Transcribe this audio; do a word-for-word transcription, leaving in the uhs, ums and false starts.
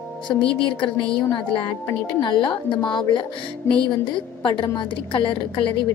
So மீதி இருக்கிற நெய்யும் நான் அதில் ஆட் பண்ணிவிட்டு நல்லா இந்த மாவில் நெய் வந்து படுற மாதிரி கலர் கலரி.